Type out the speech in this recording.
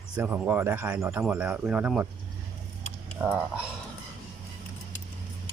ซึ่งผมก็ได้คลายน็อตทั้งหมดแล้ววิน็อตทั้งหมด